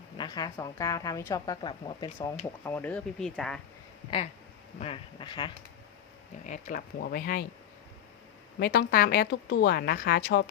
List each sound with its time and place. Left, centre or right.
0.2 s a woman's voice: centre
2.6 s speech: centre
4.8 s speech: left
6.4 s speech: left
8.5 s speech: left